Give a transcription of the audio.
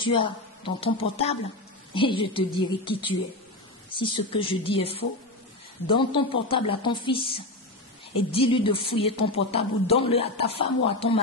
Tu as dans ton portable et je te dirai qui tu es. Si ce que je dis est faux, donne ton portable à ton fils et dis-lui de fouiller ton portable ou donne-le à ta femme ou à ton mari.